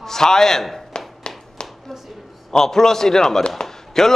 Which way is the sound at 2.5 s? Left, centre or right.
Centre.